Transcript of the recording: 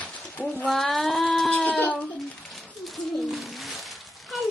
Oh, wow!